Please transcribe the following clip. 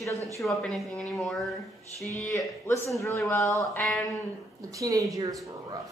She doesn't chew up anything anymore. She listens really well, and the teenage years were rough.